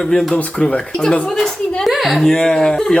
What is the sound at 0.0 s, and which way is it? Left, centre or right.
Speech, centre.